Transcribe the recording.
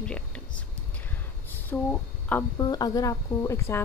Reactance. सो अब अगर आपको एग्ज़ाम